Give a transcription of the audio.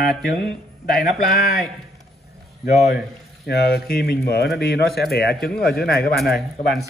Trứng đậy nắp lại. Rồi khi mình mở nó đi nó sẽ đẻ trứng ở dưới này các bạn này. Các bạn.